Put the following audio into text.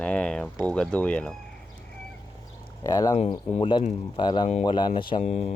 Eh, yung pugad yan, oh. Kaya lang, umulan, parang wala na siyang.